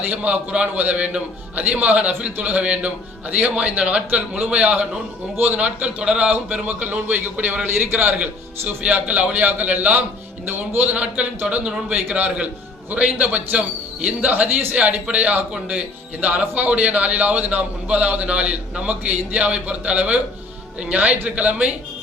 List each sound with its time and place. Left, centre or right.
0.1 s a man's voice: right
6.7 s speech: right
10.4 s a man's voice: right
10.8 s a man's voice: right